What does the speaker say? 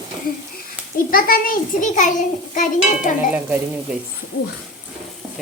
ഇപ്പൊ തന്നെ ഇച്ചിരി കരിഞ്ഞിട്ടുണ്ട്. എല്ലാം കരിഞ്ഞു ഗൈസ്.